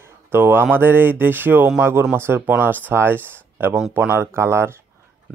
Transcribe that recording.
তো আমাদের এই দেশীয় মাগুর মাছের পোনার সাইজ এবং পোনার কালার।